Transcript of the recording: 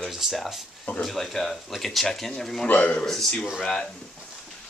There's a staff. Okay. Do like a check-in every morning. Right. To see where we're at. And